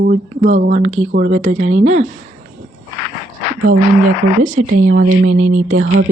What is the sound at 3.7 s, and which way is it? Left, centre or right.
Speech, right.